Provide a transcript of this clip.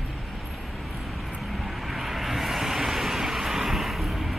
(no speech)